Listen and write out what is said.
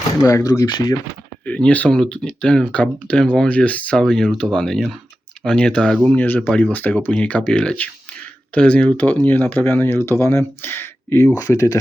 Bo jak drugi przyjdzie, nie są ten wąż jest cały nielutowany, nie? A nie tak jak u mnie, że paliwo z tego później kapie i leci. To jest nie naprawiane, nielutowane i uchwyty też.